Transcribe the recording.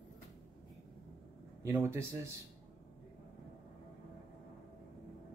You know what this is?